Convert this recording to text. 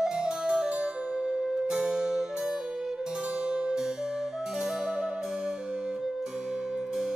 (no speech)